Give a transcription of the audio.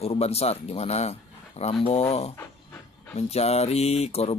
Urban SAR, di mana Rambo mencari korban.